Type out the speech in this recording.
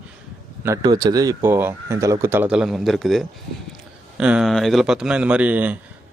நட்டு வச்சது இப்போது இந்த அளவுக்கு தலை தலைன்னு வந்திருக்குது. இதில் பார்த்தோம்னா இந்த மாதிரி.